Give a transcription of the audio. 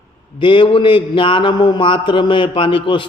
దేవుని జ్ఞానము మాత్రమే పనికొస్తుంది.